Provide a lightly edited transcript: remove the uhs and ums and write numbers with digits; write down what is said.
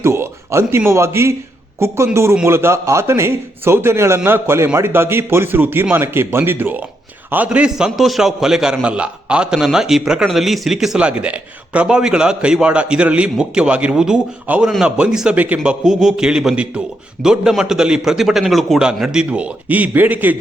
ಅಂತಿಮವಾಗಿ ಕುಕ್ಕಂದೂರು ಮೂಲದ ಆತನೇ ಸೌಜನ್ಯಳನ್ನ ಕೊಲೆ ಮಾಡಿದ್ದಾಗಿ ಪೊಲೀಸರು ತೀರ್ಮಾನಕ್ಕೆ ಬಂದಿದ್ರು. ಆದರೆ ಸಂತೋಷ್ ರಾವ್ ಕೊಲೆಗಾರನಲ್ಲ, ಆತನನ್ನ ಈ ಪ್ರಕರಣದಲ್ಲಿ ಸಿಲುಕಿಸಲಾಗಿದೆ. ಪ್ರಭಾವಿಗಳ ಕೈವಾಡ ಇದರಲ್ಲಿ ಮುಖ್ಯವಾಗಿರುವುದು. ಅವರನ್ನ ಬಂಧಿಸಬೇಕೆಂಬ ಕೂಗು ಕೇಳಿ ಬಂದಿತ್ತು. ದೊಡ್ಡ ಮಟ್ಟದಲ್ಲಿ ಪ್ರತಿಭಟನೆಗಳು ಕೂಡ ನಡೆದಿದ್ವು. ಈ ಬೇಡಿಕೆ.